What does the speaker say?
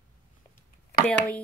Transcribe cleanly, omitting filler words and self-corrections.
Billy.